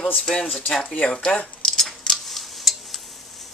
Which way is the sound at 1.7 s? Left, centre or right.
Centre.